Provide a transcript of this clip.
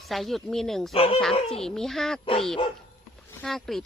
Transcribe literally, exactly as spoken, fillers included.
สายหยุดมีหนึ่งสองสามสี่มีห้ากลีบ ห้ากลีบ